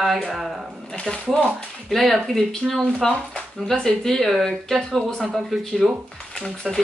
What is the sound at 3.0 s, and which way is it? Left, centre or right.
Speech, centre.